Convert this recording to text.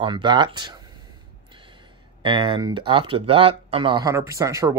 on that. And after that, I'm not 100% sure